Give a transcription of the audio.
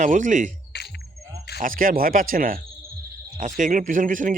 বুঝলি, আজকে আর ভয় পাচ্ছে না, আজকে এগুলো পিছন পিছন।